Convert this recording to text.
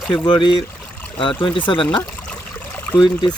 ফেব্রুয়ারির 27 না, 20।